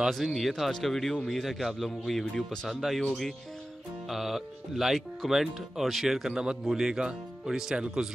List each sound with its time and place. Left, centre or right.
0.1 s speech: centre
2.7 s speech: centre
4.1 s speech: centre
6.3 s speech: centre